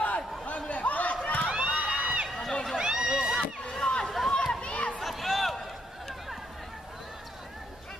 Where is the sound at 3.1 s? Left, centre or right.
Centre.